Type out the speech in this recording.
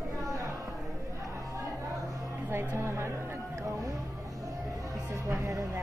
Because I told him I don't want to go. He says we're headed that.